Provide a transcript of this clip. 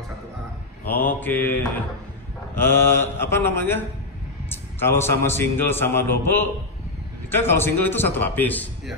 Oke. Apa namanya? Kalau sama single sama double, kan kalau single itu satu lapis. Iya.